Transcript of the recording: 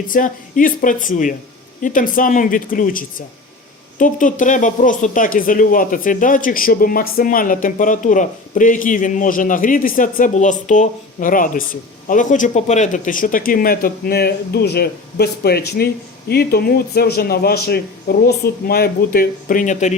І спрацює. І тим самим відключиться. Тобто треба просто так ізолювати цей датчик, щоб максимальна температура, при якій він може нагрітися, це була 100 градусів. Але хочу попередити, що такий метод не дуже безпечний, і тому це вже на ваш розсуд має бути прийнято рішення.